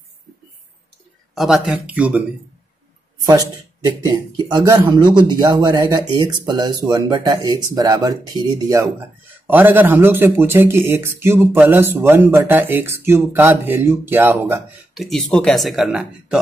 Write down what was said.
अब आते हैं क्यूब में। फर्स्ट देखते हैं कि अगर हम लोग को दिया हुआ रहेगा x plus 1 बटा x बराबर 3 दिया हुआ है, और अगर हम लोग से पूछे कि x cube plus 1 बटा x cube का वैल्यू क्या होगा, तो इसको कैसे करना है। तो।